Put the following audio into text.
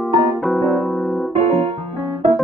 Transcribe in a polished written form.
(no speech)